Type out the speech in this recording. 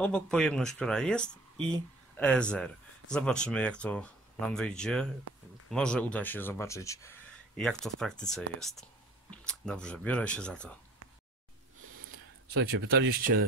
Obok pojemność, która jest, i ESR. Zobaczymy, jak to nam wyjdzie. Może uda się zobaczyć, jak to w praktyce jest. Dobrze, biorę się za to. Słuchajcie, pytaliście